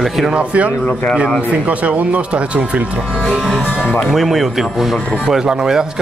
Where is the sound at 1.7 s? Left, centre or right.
Right.